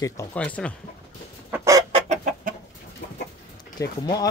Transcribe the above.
Ces tom koj xwb no. Ces kuv muab ob